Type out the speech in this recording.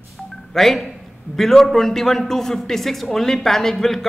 Right? Below 21,256 only panic will come.